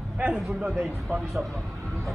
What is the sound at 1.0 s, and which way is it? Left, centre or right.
Speech, centre.